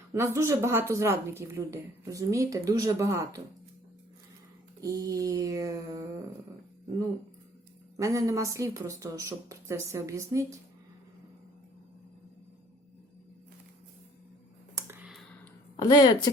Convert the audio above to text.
У нас дуже багато зрадників, люди, розумієте? Дуже багато. І, ну, в мене нема слів просто, щоб це все об'яснити. Але це.